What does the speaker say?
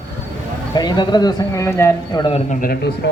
കഴിയുന്നത്ര ദിവസങ്ങളിൽ ഞാൻ ഇവിടെ വരുന്നുണ്ട്. 2 ദിവസത്തിന്.